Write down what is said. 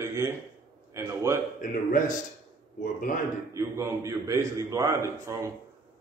Again, and the what? And the rest were blinded. You're basically blinded from.